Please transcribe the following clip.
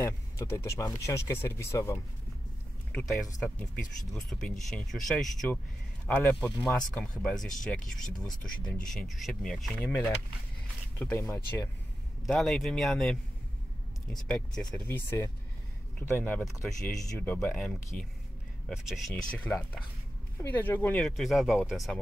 Tutaj też mamy książkę serwisową. Tutaj jest ostatni wpis przy 256, ale pod maską chyba jest jeszcze jakiś przy 277, jak się nie mylę. Tutaj macie dalej wymiany, inspekcje, serwisy. Tutaj nawet ktoś jeździł do BM-ki we wcześniejszych latach. Widać ogólnie, że ktoś zadbał o ten samochód.